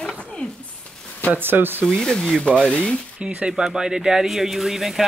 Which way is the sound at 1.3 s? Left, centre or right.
Right.